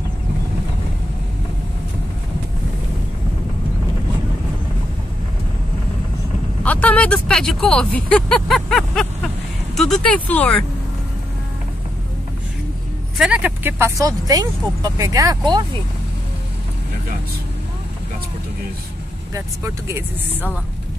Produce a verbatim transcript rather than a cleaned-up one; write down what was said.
Olha o tamanho dos pés de couve. Tudo tem flor. Será que é porque passou do tempo pra pegar a couve? É gatos. Gatos portugueses. Gatos portugueses, olha lá.